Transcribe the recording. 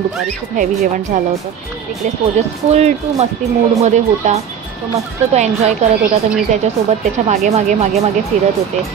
दुपारी खूप हेवी जेवण झालं होतं. तिकडे सोजस फुल टू मस्ती मूडमध्ये होता, तो मस्त तो एन्जॉय करत होता. तर मी त्याच्यासोबत त्याच्या मागे मागे मागे मागे फिरत होते.